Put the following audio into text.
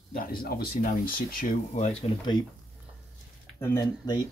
That is obviously now in situ where it's going to beep. And then the